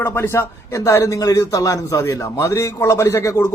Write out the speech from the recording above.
പലിശ എന്തായാലും നിങ്ങൾ എഴുതി തള്ളാനും സാധ്യമല്ല. മാതിരി കൊള്ള പലിശയൊക്കെ കൊടുക്കും.